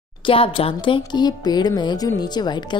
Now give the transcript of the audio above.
क्या आप जानते हैं कि ये पेड़ में जो नीचे व्हाइट कलर